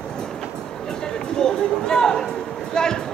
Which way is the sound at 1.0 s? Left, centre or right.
Centre.